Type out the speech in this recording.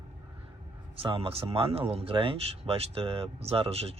Саме максимальна long range. Бачите, зараз вже.